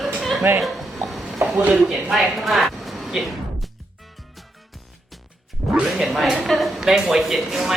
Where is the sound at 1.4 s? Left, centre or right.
Right.